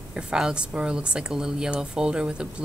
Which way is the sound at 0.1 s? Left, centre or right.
Centre.